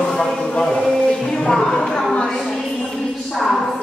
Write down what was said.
Deci mâine 4, 6.